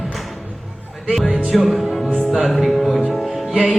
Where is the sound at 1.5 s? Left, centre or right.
Centre.